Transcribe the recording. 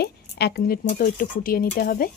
1 minute মতো একটু ফুটিয়ে নিতে হবে।